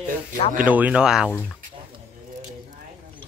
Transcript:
Cái đuôi nó ao luôn.